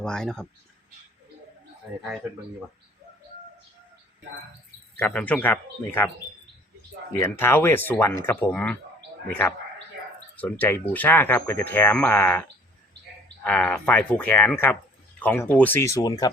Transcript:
วายเนาะครับ ไทยเป็นเบิ่งอยู่ป่ะ ครับท่านผู้ชมครับนี่ครับ เหรียญท้าวเวสสุวรรณครับผมนี่ครับ สนใจบูชาครับก็จะแถม ฝ่ายผูกแขนครับของปู40ครับ